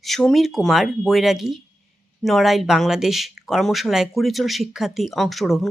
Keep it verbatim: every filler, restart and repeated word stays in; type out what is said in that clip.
সমীর কুমার বৈরাগী, নড়াইল, বাংলাদেশ। কর্মশালায় কুড়ি জন শিক্ষার্থী অংশগ্রহণ।